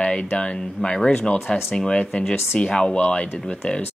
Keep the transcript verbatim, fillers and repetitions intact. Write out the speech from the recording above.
I had done my original testing with and just see how well I did with those.